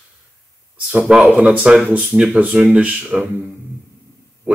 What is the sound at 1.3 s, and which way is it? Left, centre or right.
Speech, right.